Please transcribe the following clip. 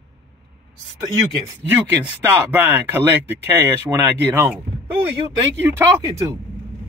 You can stop by and collect the cash when I get home. Who do you think you talking to?